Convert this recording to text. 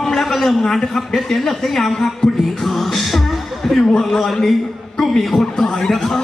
แล้วก็เริ่มงานนะครับ เดี๋ยวเสียเลิกเสียยามครับ คุณหญิงคะ พี่ว่างานนี้ก็มีคนตายนะคะ